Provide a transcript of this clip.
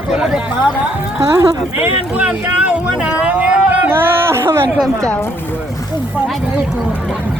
แม่นความเจ้าหัวหน้า แม่นความเจ้า